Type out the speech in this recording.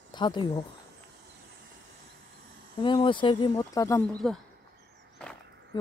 Tadı yok. Benim o sevdiğim otlardan burada.